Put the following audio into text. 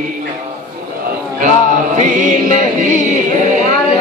काफी नहीं है।